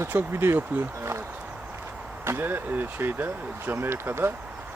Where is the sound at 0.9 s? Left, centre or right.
Right.